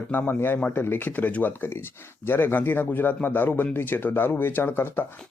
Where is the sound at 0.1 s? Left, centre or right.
Left.